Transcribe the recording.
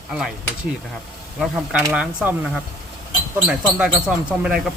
อะไหล่หัวฉีดนะครับ เราทำการล้างซ่อมนะครับ ต้นไหนซ่อมได้ก็ซ่อมซ่อมไม่ได้ก็